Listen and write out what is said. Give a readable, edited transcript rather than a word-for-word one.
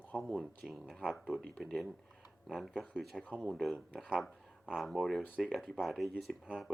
ข้อมูลจริงนะครับ ตัว dependent นั้นก็คือใช้ข้อมูลเดิมนะครับโมเดล sig อธิบายได้